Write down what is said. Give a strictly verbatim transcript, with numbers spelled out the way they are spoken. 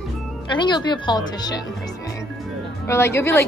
I think you'll be a politician or something. Or like you'll be like.